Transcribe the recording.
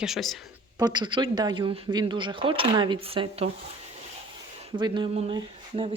Щось по чуть-чуть даю. Він дуже хоче навіть це, то видно, йому не.